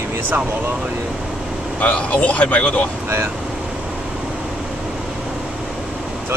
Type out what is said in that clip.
面沙漠咯，好似。係啊，我係咪嗰度啊？係啊。